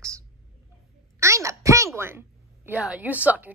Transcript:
I'm a penguin. Yeah, you suck, you.